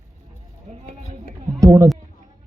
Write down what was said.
2.